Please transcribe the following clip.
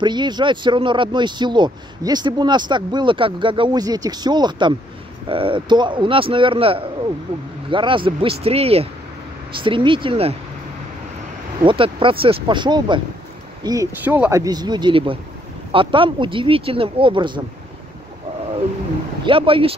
Приезжают все равно родное село. Если бы у нас так было, как в Гагаузии, этих селах там, то у нас, наверное, гораздо быстрее, стремительно вот этот процесс пошел бы, и села обезлюдили бы. А там удивительным образом, я боюсь.